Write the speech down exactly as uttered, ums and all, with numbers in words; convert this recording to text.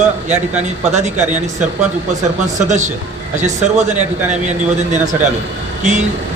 या ठिकाणी पदाधिकारी आणि सरपंच, उपसरपंच, सदस्य असे सर्वजण या ठिकाणी आम्ही या निवेदन देण्यासाठी आलो की.